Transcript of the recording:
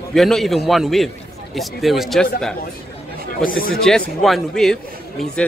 We are not even one with. There is just that. Because to suggest one with means